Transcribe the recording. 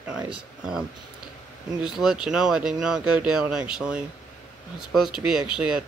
Guys, and just to let you know, I did not go down actually. I was supposed to be actually at